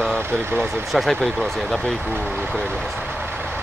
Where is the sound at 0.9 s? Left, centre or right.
Centre.